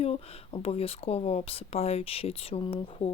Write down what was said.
Обов'язково обсипаючи цю муху.